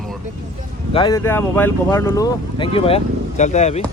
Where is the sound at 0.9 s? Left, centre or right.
Centre.